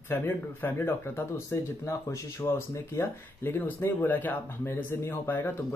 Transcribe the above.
Family doctor था, तो उससे जितना कोशिश हुआ उसने किया, लेकिन उसने ही बोला कि आप मेरे से नहीं हो पाएगा, तुमको।